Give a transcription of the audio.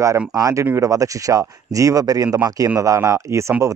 ആന്റണിയുടെ വധശിക്ഷ ജീവപര്യന്തമാക്കിയെന്നതാണ് ഈ സംഭവം.